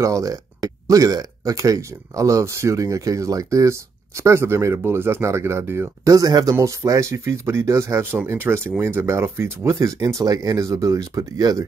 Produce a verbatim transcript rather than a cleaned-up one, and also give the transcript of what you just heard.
All that. Look at that. Occasion. I love shielding occasions like this, especially if they're made of bullets. That's not a good idea. Doesn't have the most flashy feats, but he does have some interesting wins and battle feats with his intellect and his abilities put together.